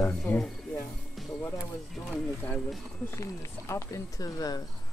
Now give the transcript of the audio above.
Down here. Yeah. So what I was doing is I was pushing this up into the